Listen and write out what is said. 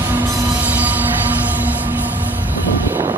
(no speech)